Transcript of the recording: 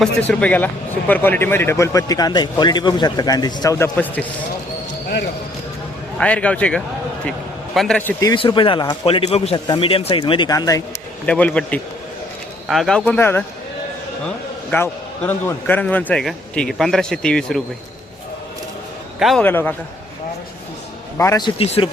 35 रुपये गेला. Super क्वालिटीमध्ये double पत्ती कांदा आहे. क्वालिटी बघू शकता कांद्याची. 1435. आहेर गावचे का? ठीक. 1523 रुपये झाला हा. क्वालिटी बघू शकता, मीडियम साईजमध्ये कांदा आहे, डबल पट्टी. गाव कोणता दादा? गाव? करंजवण. करंजवनचा आहे का? ठीक आहे. 1523 रुपये. काय बघायला काका? 1230 रुपये.